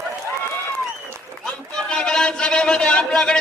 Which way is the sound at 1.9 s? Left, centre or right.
Centre.